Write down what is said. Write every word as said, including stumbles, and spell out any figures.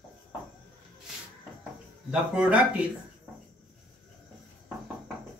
The product is